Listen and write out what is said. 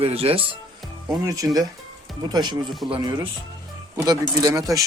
Vereceğiz. Onun için de bu taşımızı kullanıyoruz. Bu da bir bileme taşı.